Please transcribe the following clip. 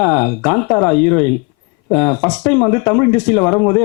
Kantara heroine first time வந்து தமிழ் இண்டஸ்ட்ரியில் வரும்போதே.